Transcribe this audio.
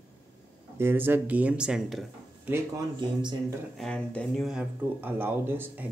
There is a game center. Click on game center and then you have to allow this.